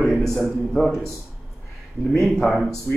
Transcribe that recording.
In the 1730s. In the meantime, Sweden